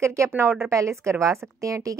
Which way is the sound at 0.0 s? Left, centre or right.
Right.